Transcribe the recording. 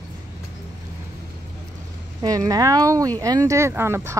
And now we end it on a